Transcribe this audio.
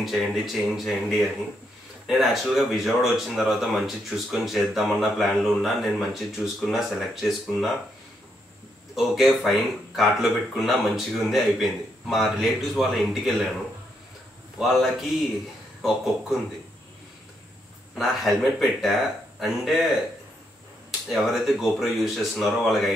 చేయండి, చేంజ్ చేయండి అని. నేను యాక్చువల్గా విజయవాడ వచ్చిన తర్వాత మంచి చూసుకొని చేద్దామన్న ప్లాన్లో ఉన్నా. నేను మంచి చూసుకున్నా, సెలెక్ట్ చేసుకున్నా, ఓకే ఫైన్, కార్ట్లో పెట్టుకున్నా, మంచిగా ఉంది, అయిపోయింది. మా రిలేటివ్స్ వాళ్ళ ఇంటికి వెళ్ళాను, వాళ్ళకి ఒక కుక్క ఉంది. నా హెల్మెట్ పెట్టా. అంటే ఎవరైతే గోప్రో యూజ్ చేస్తున్నారో వాళ్ళకి.